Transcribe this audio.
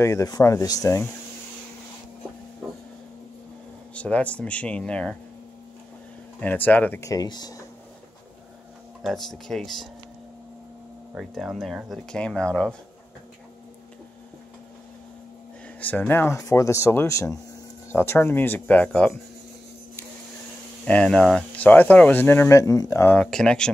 Show you the front of this thing. So that's the machine there, and it's out of the case. That's the case right down there that it came out of. So now for the solution. So I'll turn the music back up. And so I thought it was an intermittent connection.